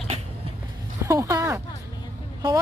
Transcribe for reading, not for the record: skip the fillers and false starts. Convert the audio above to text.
เพราะว่า